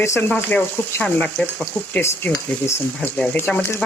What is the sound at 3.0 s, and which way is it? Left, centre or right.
Speech, left.